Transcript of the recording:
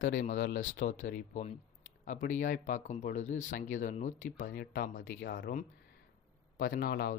கர்த்தரை முதல்ல ஸ்தோத்தரிப்போம். அப்படியாய் பார்க்கும் பொழுது சங்கீதம் 118ஆம் அதிகாரம் 14வது.